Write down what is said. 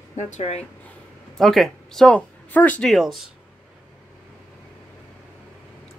That's right. Okay, so first deals.